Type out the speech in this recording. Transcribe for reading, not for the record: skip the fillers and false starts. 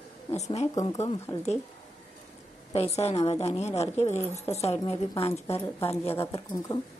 उसमें कुमकुम, हल्दी, पैसा, नवादानियाँ डाल के उसके साइड में भी 5 जगह पर कुमकुम।